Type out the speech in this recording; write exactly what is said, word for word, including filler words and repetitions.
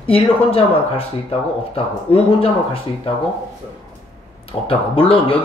일 혼자만 갈 수 있다고? 없다고. 오 혼자만 갈 수 있다고? 없다고. 물론 여기.